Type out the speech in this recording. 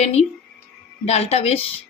নিই ডালটা বেশ।